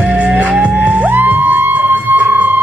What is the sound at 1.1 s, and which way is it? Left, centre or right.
Music, right.